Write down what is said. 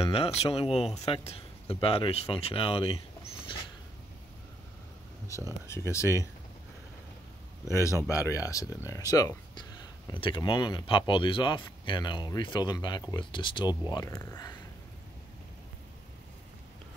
And that certainly will affect the battery's functionality. So as you can see, there is no battery acid in there. So I'm going to take a moment, I'm going to pop all these off, and I will refill them back with distilled water.